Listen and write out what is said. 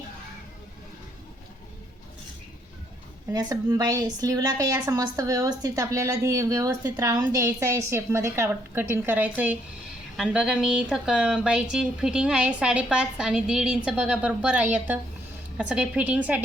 आणि असं बाई स्लीवला काही असं मस्त व्यवस्थित आपल्याला व्यवस्थित राऊंड द्यायचा आहे, शेपमध्ये कटिंग करायचं आहे. आणि बघा, मी इथं बाईची फिटिंग आहे 5.5 आणि 1.5 इंच बघा बरोबर आहे येतं. असं काही फिटिंगसाठी.